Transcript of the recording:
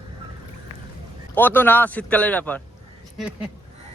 অত না, শীতকালের ব্যাপার।